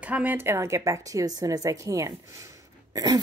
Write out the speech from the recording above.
Comment and I'll get back to you as soon as I can.